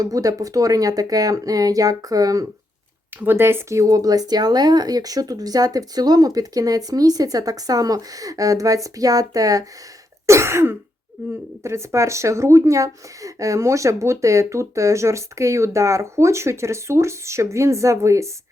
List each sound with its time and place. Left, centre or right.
0.0 s speech: right
3.2 s speech: right
3.8 s speech: right
10.2 s speech: right